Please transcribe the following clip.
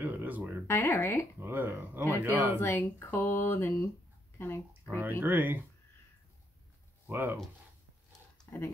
Ew, it is weird. I know, right? Whoa. Oh my God. It feels like cold and kind of creepy. I agree. Whoa. I think